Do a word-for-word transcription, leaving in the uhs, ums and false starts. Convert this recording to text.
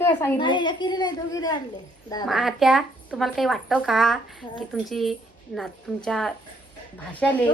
काय सांगितलं? नाही, एकीला नाही, दोघीला आणले. मग आत्या, तुम्हाला काही वाटतं का की तुमची ना तुमच्या भाषाले?